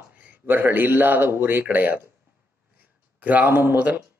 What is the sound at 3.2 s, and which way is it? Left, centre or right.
Speech, right.